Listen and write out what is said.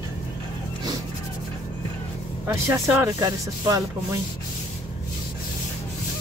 A șasea oară care se spală pe mâini.